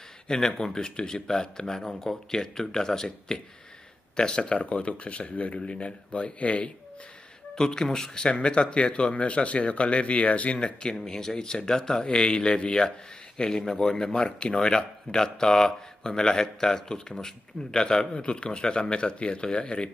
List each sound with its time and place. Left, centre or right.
0.6 s speech: centre
7.5 s speech: centre; by 10.6 s left
10.6 s speech: left
18.1 s speech: left